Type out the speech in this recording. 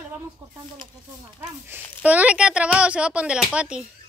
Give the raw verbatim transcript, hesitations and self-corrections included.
Le vamos cortando lo que son las ramas. Pero no se queda trabajo, se va a poner la Pati.